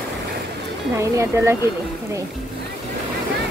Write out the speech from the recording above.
Nah, ini ada lagi nih, ini.